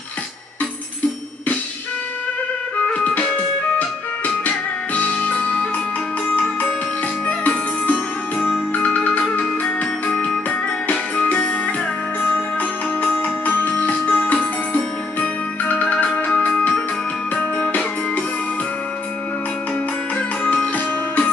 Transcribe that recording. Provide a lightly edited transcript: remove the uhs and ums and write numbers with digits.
(no speech)